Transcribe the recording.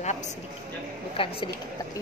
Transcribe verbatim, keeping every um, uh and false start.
Gelap sedikit, bukan sedikit tapi.